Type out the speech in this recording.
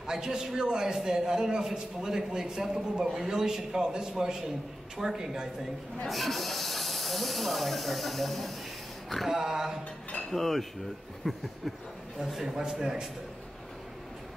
I just realized that, I don't know if it's politically acceptable, but we really should call this motion twerking, I think. It looks a lot like twerking, doesn't it? Oh, shit. Let's see, what's next?